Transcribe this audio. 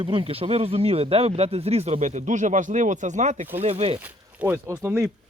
Бруньки, щоб ви розуміли, де ви будете зріз робити. Дуже важливо це знати, коли ви ось основний.